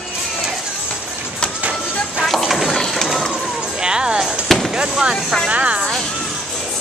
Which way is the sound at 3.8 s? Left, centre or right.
Centre.